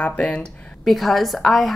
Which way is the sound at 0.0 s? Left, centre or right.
Centre.